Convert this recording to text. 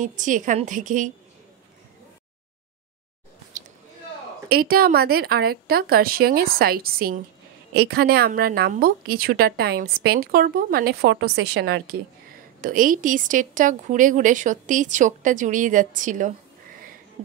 নিচ্ছি এখান থেকেই। এটা আমাদের আরেকটা কার্শিয়াংয়ের সাইট সিইং। এখানে আমরা নামবো, কিছুটা টাইম স্পেন্ড করব, মানে ফটো সেশন আর কি। তো এই টি স্টেটটা ঘুরে ঘুরে সত্যিই চোখটা জুড়িয়ে যাচ্ছিল।